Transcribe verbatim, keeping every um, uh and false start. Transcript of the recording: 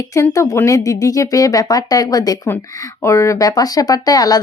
দেখছেন তো বোনের দিদিকে পেয়ে ব্যাপারটা একবার দেখুন, ওর ব্যাপার স্যাপারটাই আলাদা।